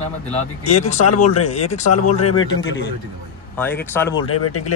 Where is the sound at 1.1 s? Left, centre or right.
Left.